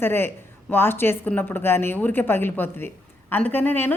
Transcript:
సరే వాష్ చేసుకున్నప్పుడు కానీ ఊరికే పగిలిపోతుంది. అందుకనే నేను.